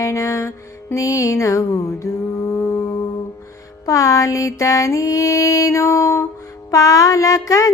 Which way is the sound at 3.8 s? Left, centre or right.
Left.